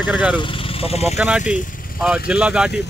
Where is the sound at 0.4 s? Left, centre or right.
Left.